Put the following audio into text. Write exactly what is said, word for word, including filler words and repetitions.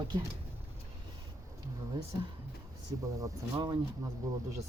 Велися, всі були вакциновані, у нас було дуже.